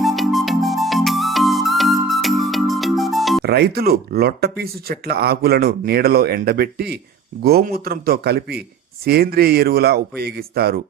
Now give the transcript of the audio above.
రైతులు లొట్టపీసు చెట్ల ఆకులను నీడలో ఎండబెట్టి గోమూత్రంతో కలిపి సేంద్రియ ఎరువులా ఉపయోగిస్తారు.